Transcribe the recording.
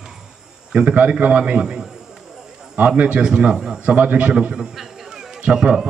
ఇంత కార్యక్రమాన్ని ఆర్గనైజ్ చేస్తున్న సభాధ్యక్షులు చప్ప.